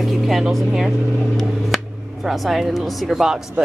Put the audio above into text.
I keep candles in here for outside, a little cedar box, but.